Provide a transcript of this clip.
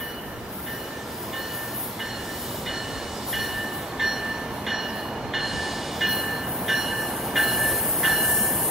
(no speech)